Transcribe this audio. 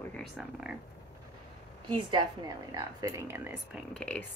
Over here somewhere. He's definitely not fitting in this pen case.